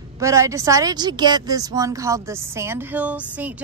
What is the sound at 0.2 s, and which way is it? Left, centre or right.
Speech, centre.